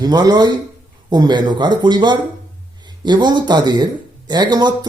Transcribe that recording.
হিমালয় ও মেনকার পরিবার এবং তাদের একমাত্র।